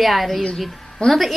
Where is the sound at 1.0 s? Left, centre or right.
Centre.